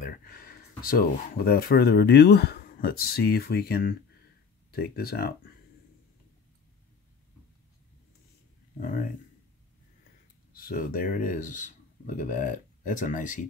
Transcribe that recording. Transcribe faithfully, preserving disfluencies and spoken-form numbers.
There. So without further ado, let's see if we can take this out. All right. So there it is. Look at that. That's a nice heat.